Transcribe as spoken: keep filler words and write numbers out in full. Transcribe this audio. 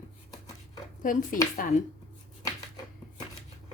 เพิ่มสีสัน